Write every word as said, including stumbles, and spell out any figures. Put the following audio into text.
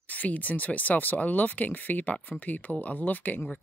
feeds into itself. So I love getting feedback from people. I love getting requests.